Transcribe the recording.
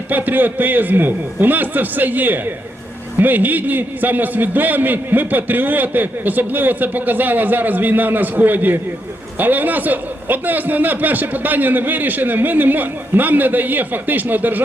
Патріотизму. У нас це все є. Ми гідні, самосвідомі, ми патріоти, особливо це показала зараз війна на Сході. Але у нас одне основне перше питання не вирішене, нам не дає фактично держава.